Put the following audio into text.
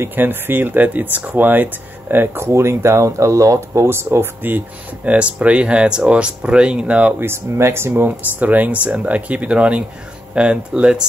Can feel that it's quite cooling down a lot. Both of the spray heads are spraying now with maximum strength, and I keep it running, and let's